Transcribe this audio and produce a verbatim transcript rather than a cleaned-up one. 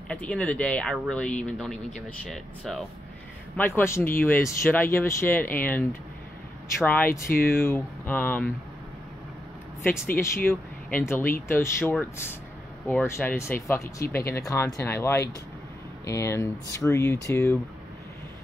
At the end of the day, I really even don't even give a shit. So my question to you is, should I give a shit and try to um, fix the issue and delete those shorts? Or should I just say, fuck it, keep making the content I like and screw YouTube?